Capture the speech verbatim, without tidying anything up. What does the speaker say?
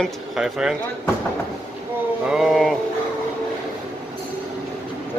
Hi, friend. Oh.